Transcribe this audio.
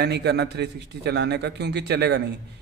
नहीं करना 360 चलाने का, क्योंकि चलेगा नहीं।